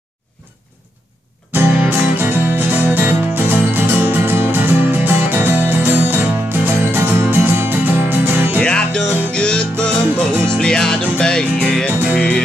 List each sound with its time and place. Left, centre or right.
1.5 s music: right
8.5 s music: centre